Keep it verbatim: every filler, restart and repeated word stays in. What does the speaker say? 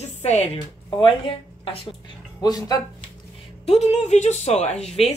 Sério, olha, acho que eu vou juntar tudo num vídeo só. Às vezes.